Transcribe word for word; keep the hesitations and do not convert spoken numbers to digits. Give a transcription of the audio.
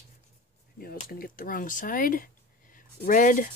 I knew I was gonna get the wrong side. Red,